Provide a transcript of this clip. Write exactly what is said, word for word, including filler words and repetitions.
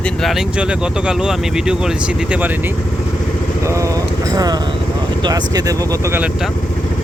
দিন রানিং চলে। গতকালও আমি ভিডিও করেছি, দিতে পারিনি, তো হয়তো আজকে দেবো গতকালেরটা।